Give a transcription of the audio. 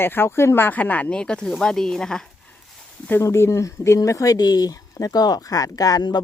แต่เขาขึ้นมาขนาดนี้ก็ถือว่าดีนะคะ ถึงดินไม่ค่อยดี แล้วก็ขาดการบำ